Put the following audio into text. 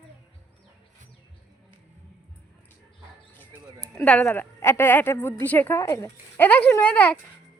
দাঁড়া দাঁড়া, একটা একটা বুদ্ধি শেখা। এ দেখ, এ দেখ, শুনো, এ দেখ।